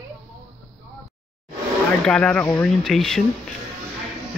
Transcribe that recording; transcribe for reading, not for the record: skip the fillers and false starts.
I got out of orientation.